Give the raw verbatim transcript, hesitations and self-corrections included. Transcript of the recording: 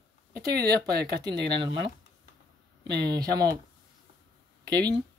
Este video es para el casting de Gran Hermano. Me llamo Kevin.